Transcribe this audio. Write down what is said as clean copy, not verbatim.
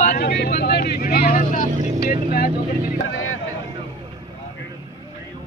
تن میچ ہو گئے۔